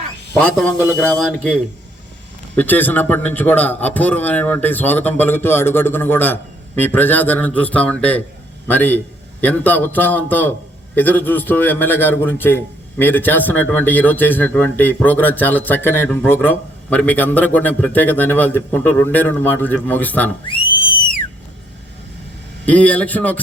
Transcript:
పాత వంగల్ గ్రామానికి విచ్చేసినప్పటి నుంచి కూడా అపూర్వమైనటువంటి స్వాగతం పలుకుతూ అడుగడుగును కూడా మీ ప్రజాదరణ చూస్తామంటే మరి ఎంత ఉత్సాహంతో ఎదురు చూస్తూ ఎమ్మెల్యే గారి గురించి మీరు చేస్తున్నటువంటి ఈరోజు చేసినటువంటి ప్రోగ్రాం చాలా చక్కనైనటువంటి ప్రోగ్రాం. మరి మీకు అందరికీ కూడా నేను ప్రత్యేక ధన్యవాదాలు చెప్పుకుంటూ రెండే రెండు మాటలు చెప్పి ముగిస్తాను. ఈ ఎలక్షన్ ఒక